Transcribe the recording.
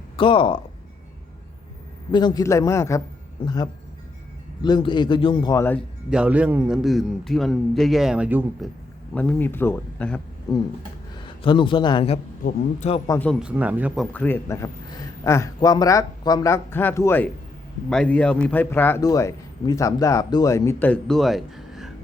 ก็ ไม่ต้องคิดอะไรมากครับนะครับ เรื่องตัวเองก็ยุ่งพอแล้วอย่าเอาเรื่องอื่นๆที่มันแย่ๆมายุ่ง มันไม่มีประโยชน์นะครับ สนุกสนานครับ ผมชอบความสนุกสนานไม่ชอบความเครียดนะครับ อ่ะความรักความรักห้าถ้วย ใบเดียวมีไพ่พระด้วย มีสามดาบด้วย มีตึกด้วย